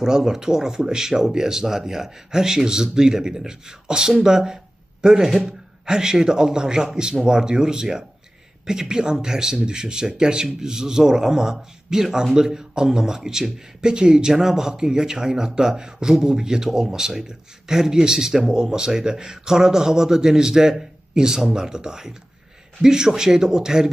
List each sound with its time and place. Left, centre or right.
0.0 s a man's voice: centre